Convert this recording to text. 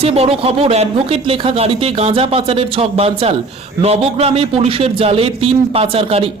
বড় খবর, অ্যাডভোকেট লেখা গাড়িতে গাঁজা পাচারের ছক বানচাল। নবগ্রামে পুলিশের জালে 3 পাচারকারী।